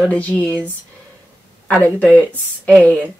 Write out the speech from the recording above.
Analogies, anecdotes,